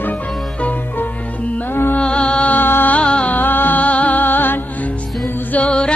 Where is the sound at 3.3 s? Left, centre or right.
Left.